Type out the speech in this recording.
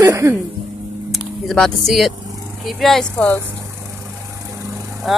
He's about to see it. Keep your eyes closed.